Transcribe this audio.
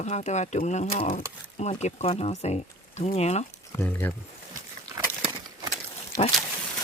เฮาแต่ว่าจุ่มหนึงเฮาเอาม้วนเก็บก่อนเฮาใส่ถุงแยงเนาะ นั่นครับ ไป